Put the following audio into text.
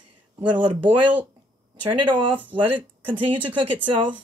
I'm going to let it boil, turn it off, let it continue to cook itself.